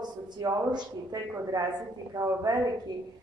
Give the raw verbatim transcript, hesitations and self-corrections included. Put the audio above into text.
Sociološki tek odraziti kao veliki.